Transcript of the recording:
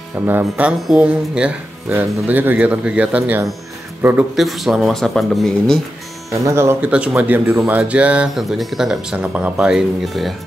Tanam kangkung ya, dan tentunya kegiatan-kegiatan yang produktif selama masa pandemi ini. Karena kalau kita cuma diam di rumah aja, tentunya kita nggak bisa ngapa-ngapain gitu ya.